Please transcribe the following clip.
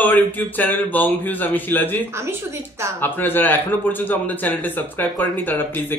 Our YouTube channel Bong Views. আমি শিলাজিৎ। আমি সুদীপ্তা। আপনারা যারা এখনো পর্যন্ত আমাদের চ্যানেলটি সাবস্ক্রাইব করেননি তারা প্লিজ।